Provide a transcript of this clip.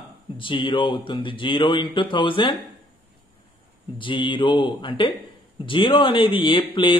0 అవుతుంది. 0 ఇంటూ 1000 0. అంటే 0 అనేది ఏ ప్లేస్?